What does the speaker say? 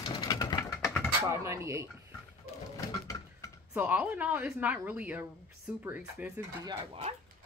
$5.98. So all in all, it's not really a super expensive DIY.